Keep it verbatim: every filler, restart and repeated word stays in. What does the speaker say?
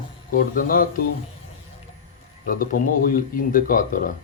Координату за допомогою індикатора.